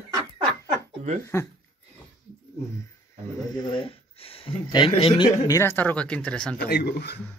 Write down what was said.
Mira esta roca, qué interesante. Ay, güey.